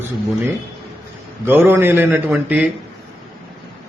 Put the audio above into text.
సుబ్బుని గౌరవనీయులైనటువంటి.